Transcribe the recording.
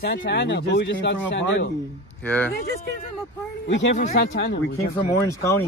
Santa Ana, but we just got to San Diego. Yeah. We just came from a party. We came from Santa Ana. We came from Orange County.